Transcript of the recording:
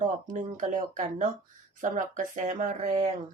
รอบหนึ่งก็แล้วกันเนาะสำหรับกระแสมาแรง